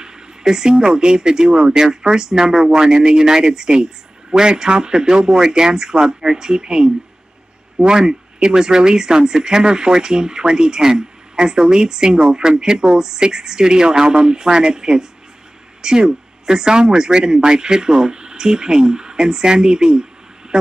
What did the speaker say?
The single gave the duo their first number one in the United States, where it topped the Billboard Dance Club T-Pain. 1. It was released on September 14, 2010, as the lead single from Pitbull's sixth studio album Planet Pit. 2. The song was written by Pitbull, T-Pain, and Sandy B. The